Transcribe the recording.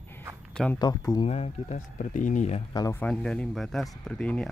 Contoh bunga kita seperti ini ya. Kalau Vanda limbata seperti ini